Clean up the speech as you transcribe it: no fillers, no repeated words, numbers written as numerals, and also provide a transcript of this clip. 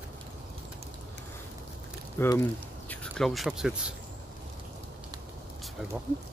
Ich glaube, ich habe es jetzt 2 Wochen.